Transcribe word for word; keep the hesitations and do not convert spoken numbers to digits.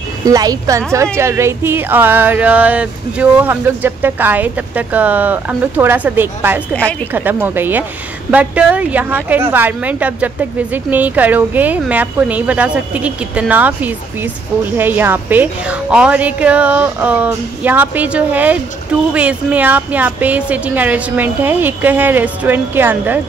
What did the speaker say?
Live concert चल रही थी और जो हम लोग जब तक आए तब तक हम लोग थोड़ा सा देख पाए, उसके बाद फिर ख़त्म हो गई है। बट यहाँ का एनवायरनमेंट अब जब तक विज़िट नहीं करोगे मैं आपको नहीं बता सकती कि कितना पीस पीसफुल है यहाँ पे। और एक यहाँ पे जो है टू वेज़ में आप यहाँ पे सिटिंग अरेंजमेंट है, एक है रेस्टोरेंट के अंदर।